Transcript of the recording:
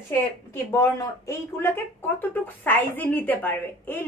সে কি বর্ণ, এইগুলোকে কতটুকু সাইজে নিতে পারবে, এই।